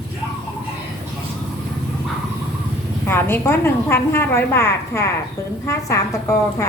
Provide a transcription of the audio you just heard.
ค่ะนี่ก็ 1,500 บาทค่ะผืนผ้าสามตะกอค่ะ